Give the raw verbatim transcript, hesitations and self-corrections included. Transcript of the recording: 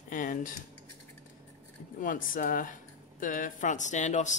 And once uh, the front standoffs